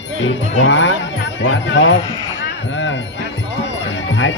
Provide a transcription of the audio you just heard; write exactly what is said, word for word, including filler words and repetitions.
ปีกขวาขวาทองเออ หาย